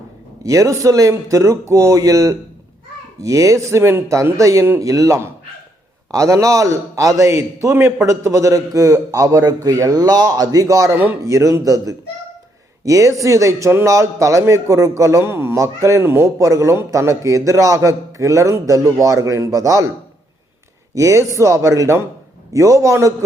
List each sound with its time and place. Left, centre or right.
0.4 s a man's voice: right
10.9 s speech: right
11.2 s a man's voice: right
20.9 s a man's voice: right